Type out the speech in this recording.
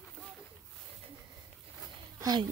Ay.